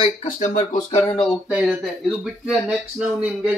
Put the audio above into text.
ಕಸ್ಟಮರ್ಗೋಸ್ಕರ ಹೋಗ್ತಾ ಇರುತ್ತೆ. ಇದು ಬಿಟ್ರೆ ನೆಕ್ಸ್ಟ್ ನಾವು ನಿಮ್ಗೆ.